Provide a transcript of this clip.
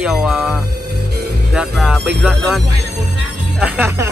Nhiều lượt bình luận luôn.